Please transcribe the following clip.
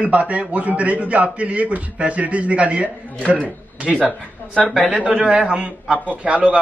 बातें वो सुनते रहिए, क्योंकि आपके लिए कुछ फैसिलिटीज निकाली है सर ने। जी सर। सर पहले तो जो है हम आपको ख्याल होगा।